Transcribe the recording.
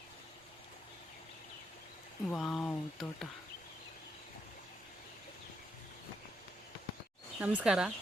Wow, ತೋಟ. ನಮಸ್ಕಾರ.